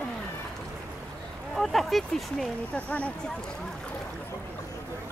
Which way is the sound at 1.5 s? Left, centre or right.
Centre.